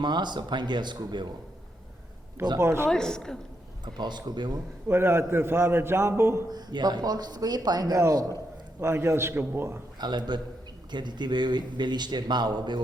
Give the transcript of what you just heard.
Mas, o po angielsku było? Po polsku. Polsku. Po polsku było? What, the Father John? Yeah. Po polsku i po angielsku. No, po angielsku było. Ale but kiedy ty byliście mało, było.